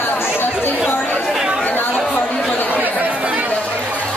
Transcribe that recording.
Disgusting party and not a party for the kids.